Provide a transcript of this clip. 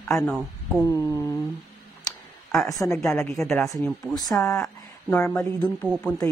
Ano, kung saan naglalagay kadalasan yung pusa. Normally, dun pumupunta.